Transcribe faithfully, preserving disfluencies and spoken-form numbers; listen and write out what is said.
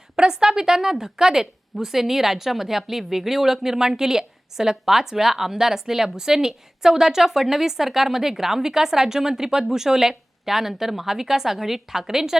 प्रस्थापितांना धक्का देत भुसेंनी राज्यामध्ये आपली वेगळी ओळख निर्माण केली आहे. सलग पाच वेळा आमदार असलेल्या भुसेंनी चौदाच्या फडणवीस सरकारमध्ये ग्रामविकास राज्यमंत्रीपद भूषवलंय. त्यानंतर महाविकास आघाडीत ठाकरेंच्या.